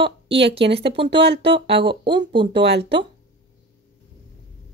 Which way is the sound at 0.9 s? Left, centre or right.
Right.